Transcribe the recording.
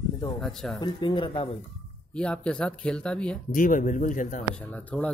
तो अच्छा, full ping रहता भाई। ये आपके साथ खेलता भी है? जी भाई बिल्कुल खेलता है माशाल्लाह। थोड़ा।